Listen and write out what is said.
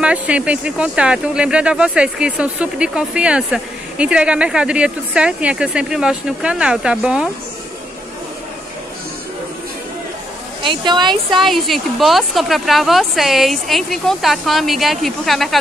Mais tempo, entre em contato. Lembrando a vocês que são super de confiança. Entrega a mercadoria tudo certinho, é que eu sempre mostro no canal, tá bom? Então é isso aí, gente. Boas compras pra vocês. Entre em contato com a amiga aqui, porque a mercadoria